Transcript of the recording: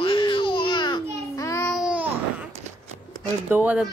और दो अदद।